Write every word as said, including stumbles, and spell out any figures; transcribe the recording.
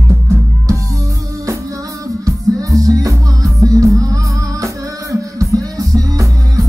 Good love, says she wants it harder, says she needs.